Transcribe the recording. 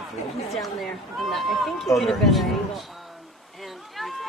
He's down there. On that. I think you get a better angle and.